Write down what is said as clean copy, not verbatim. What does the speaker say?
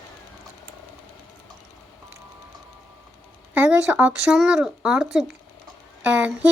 Arkadaşlar akşamlar artık.